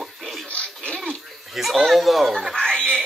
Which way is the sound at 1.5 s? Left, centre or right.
Centre.